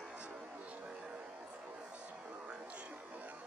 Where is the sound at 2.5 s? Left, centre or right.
Right.